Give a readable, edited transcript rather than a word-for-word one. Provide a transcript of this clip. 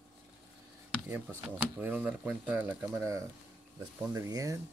Bien, pues como se pudieron dar cuenta, la cámara responde bien.